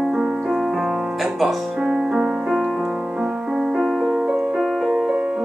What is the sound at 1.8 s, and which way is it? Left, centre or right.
Music, centre.